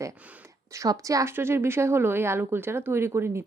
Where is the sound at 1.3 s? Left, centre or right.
Right.